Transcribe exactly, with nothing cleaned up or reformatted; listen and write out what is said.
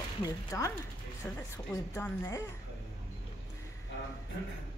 We've done. So that's what we've done there. Um,